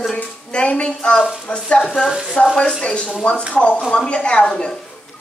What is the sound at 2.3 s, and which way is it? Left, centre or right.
Sizzle, centre.